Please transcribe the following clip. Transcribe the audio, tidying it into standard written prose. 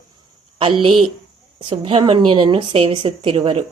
ಅಲ್ಲಿ ಸುಬ್ರಹ್ಮಣ್ಯನನ್ನು ಸೇವಿಸುತ್ತಿರುವರು.